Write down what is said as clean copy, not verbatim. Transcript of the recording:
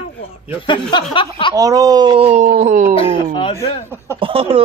Yok. Ano. Hadi.